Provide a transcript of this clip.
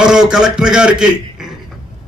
గౌరవ కలెక్టర్ గారికి.